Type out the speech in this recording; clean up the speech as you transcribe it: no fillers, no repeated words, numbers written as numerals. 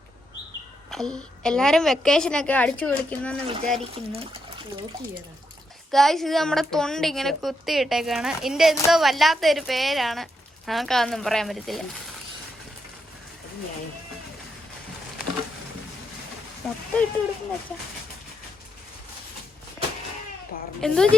എല്ലാരും വെക്കേഷനൊക്കെ അടിച്ചു പൊളിക്കുന്നെന്ന് വിചാരിക്കുന്നു. ഗായ്സ്, ഇത് നമ്മുടെ തൊണ്ട് ഇങ്ങനെ കുത്തിയിട്ടേക്കാണ്. ഇതിന്റെ എന്തോ വല്ലാത്തൊരു പേരാണ്, നമുക്കതൊന്നും പറയാൻ പറ്റത്തില്ല. മൊത്തം ഇട്ട് കൊടുക്കുന്ന വെച്ചാ എന്തോ.